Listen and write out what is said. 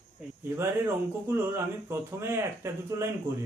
এবারের অঙ্কগুলোর আমি প্রথমে একটা দুটো লাইন করে।